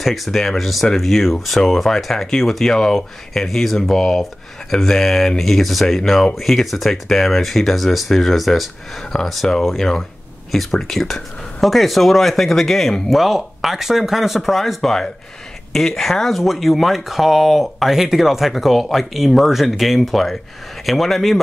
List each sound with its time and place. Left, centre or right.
0.0 s speech: centre